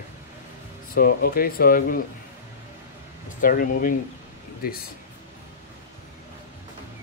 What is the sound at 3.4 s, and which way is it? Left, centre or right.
Speech, left.